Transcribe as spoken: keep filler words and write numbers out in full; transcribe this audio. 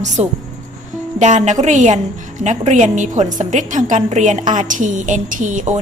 สุข ด้านนักเรียน นักเรียนมีผลสัมฤทธิ์ทางการเรียน อาร์ ที เอ็น ที โอ